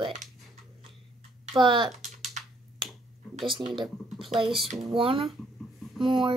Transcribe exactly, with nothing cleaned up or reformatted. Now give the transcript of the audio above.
it. But just need to place one more.